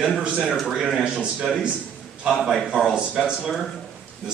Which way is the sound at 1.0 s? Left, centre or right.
Right.